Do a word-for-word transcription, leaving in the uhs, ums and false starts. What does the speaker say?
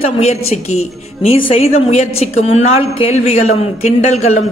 முயற்சிக்கு நீ செய்த முயற்சிக்கு முன்னால் கேள்விகளும் கிண்டல்களும்.